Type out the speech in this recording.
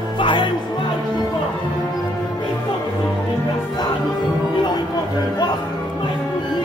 Varrei os mares do pão. Quem são vocês desgraçados que não encontram em vós mais.